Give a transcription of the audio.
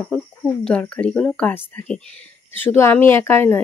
যখন খুব দরকারি কোনো কাজ থাকে। শুধু আমি একাই নয়।